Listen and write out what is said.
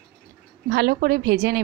ভালো করে ভেজে নেব।